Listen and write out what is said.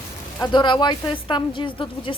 A do Rawai to jest tam, gdzie jest do 20.